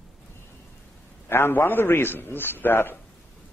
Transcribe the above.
And one of the reasons that